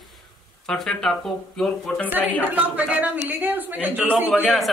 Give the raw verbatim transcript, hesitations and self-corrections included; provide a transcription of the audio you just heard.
Perfect आपको pure cotton का ही आपको दुपट्टा, वगैरह मिलेगा उसमें, इंटरलॉक वगैरह।